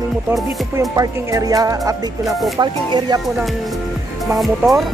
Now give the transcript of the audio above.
Motor. Dito po yung parking area. Update ko lang po. Parking area po ng mga motor.